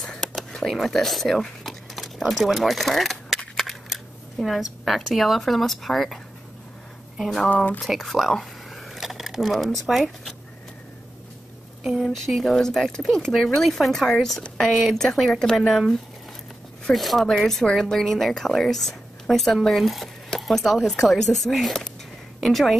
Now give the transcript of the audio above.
Playing with this too. I'll do one more card. You know, it's back to yellow for the most part. And I'll take Flo, Ramon's wife. And she goes back to pink. They're really fun cards. I definitely recommend them for toddlers who are learning their colors. My son learned almost all his colors this way. Enjoy!